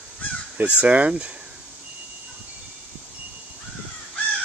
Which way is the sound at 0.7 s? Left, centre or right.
Right.